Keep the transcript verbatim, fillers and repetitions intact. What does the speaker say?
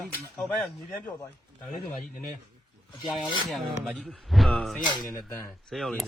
အောက်ပိုင်းကမြေပြန်ပြော့သွားပြီ ဒါလေးဆိုမာကြီးနည်းနည်းအပြာရောင်လေးထင်ရမယ်မာကြီး အာ စိမ်းရောင်လေးနည်းနည်းတန်း စိမ်းရောင်လေး။